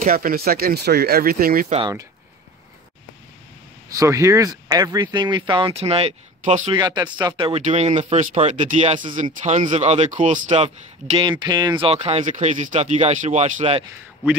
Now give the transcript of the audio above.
Cap in a second and show you everything we found. So here's everything we found tonight. Plus we got that stuff that we're doing in the first part, the DS's and tons of other cool stuff, game pins, all kinds of crazy stuff. You guys should watch that. We